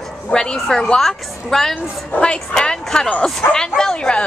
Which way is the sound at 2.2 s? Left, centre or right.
Centre.